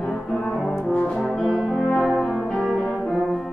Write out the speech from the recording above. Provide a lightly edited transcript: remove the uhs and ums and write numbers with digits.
(no speech)